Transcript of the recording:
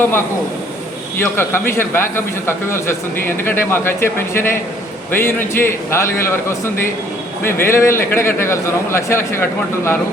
మాకు ఈ యొక్క commission, bank commission తక్కువ ఇవ్వాల్సి వస్తుంది. ఎందుకంటే మాకు వచ్చే పెన్షనే 1000 నుంచి 4000 వరకు వస్తుంది. మేము వేల వేలు ఎక్కడ కట్టగలుగుతున్నాము? లక్ష లక్ష కట్టమంటున్నారు.